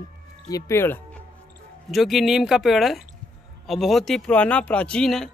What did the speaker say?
ये पेड़ जो कि नीम का पेड़ है और बहुत ही पुराना प्राचीन है।